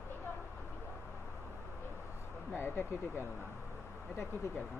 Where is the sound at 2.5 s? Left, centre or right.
Left.